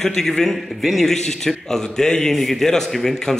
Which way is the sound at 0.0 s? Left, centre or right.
Centre.